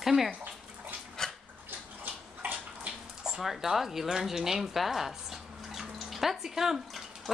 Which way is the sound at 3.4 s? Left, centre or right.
Centre.